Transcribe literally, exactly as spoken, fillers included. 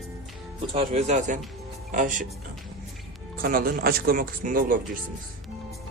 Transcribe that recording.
Bu tarifi zaten kanalın açıklama kısmında bulabilirsiniz.